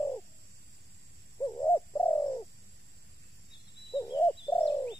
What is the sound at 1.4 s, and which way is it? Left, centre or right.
Bird, centre.